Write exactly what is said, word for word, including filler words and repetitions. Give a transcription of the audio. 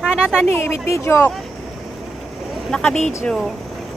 Hana tani, bit video. Naka-video.